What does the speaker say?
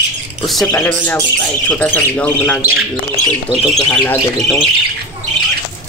उससे पहले मैंने आपको एक छोटा सा व्लॉग बना के आप लोगों को तोतों के हालात दे देता हूँ।